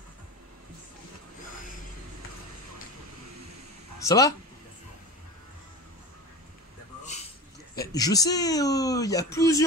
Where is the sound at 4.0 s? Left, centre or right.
Centre.